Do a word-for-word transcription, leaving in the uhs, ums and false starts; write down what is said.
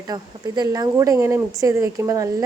കേട്ടോ. അപ്പോൾ ഇതെല്ലാം കൂടെ ഇങ്ങനെ മിക്സ് ചെയ്ത് വെക്കുമ്പോൾ നല്ല